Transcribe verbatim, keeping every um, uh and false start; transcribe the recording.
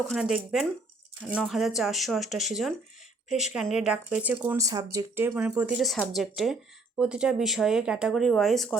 ওখানে দেখবেন ন হাজার চারশো অষ্টাশি জন ফ্রেশ ক্যান্ডিডেট ডাক পেয়েছে কোন সাবজেক্টে, মানে প্রতিটা সাবজেক্টে, প্রতিটা বিষয়ে ক্যাটাগরি ওয়াইজ।